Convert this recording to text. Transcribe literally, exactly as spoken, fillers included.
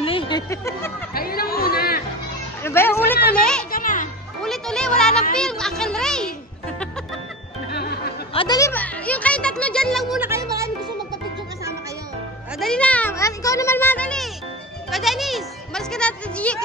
Kayo lang muna. Ano ba yun? Ulit-uli? Ulit-uli, wala nang film, Uncle Ray. O, dali ba? Yung kayo tatlo dyan lang muna kayo. Marami gusto magpa-picture kasama kayo. O, dali na. Ah, ikaw naman, ma, dali. Kuya Dennis, malis ka na.